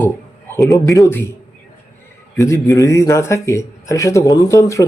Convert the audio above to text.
হলো বিরোধী। যদি বিরোধী না থাকে তাহলে সে তো গণতন্ত্র।